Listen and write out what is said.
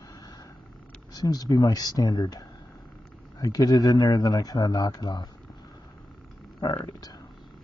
Seems to be my standard. I get it in there, then I kind of knock it off. Alright.